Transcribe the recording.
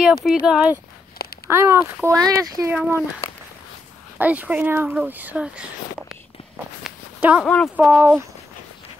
For you guys. I'm off school, and I guess here I'm on ice right now. It really sucks. Don't want to fall.